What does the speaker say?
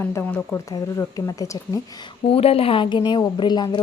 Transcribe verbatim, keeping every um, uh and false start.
ತೊಗೊಂಡೋಗಿ ಕೊಡ್ತಾಯಿದ್ರು ರೊಟ್ಟಿ ಮತ್ತು ಚಟ್ನಿ. ಊರಲ್ಲಿ ಹಾಗೆಯೇ ಒಬ್ಬರಿಲ್ಲ ಅಂದರೆ.